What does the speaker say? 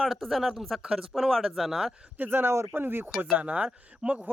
वाढत जाणार, तुमचा खर्च पण वाढत जाणार, ते जनावर पण वीक होत जाणार. मग.